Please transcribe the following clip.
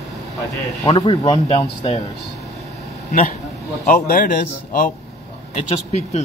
I did. I wonder if we run downstairs. No. Oh, there it is. Oh, it just peeked through.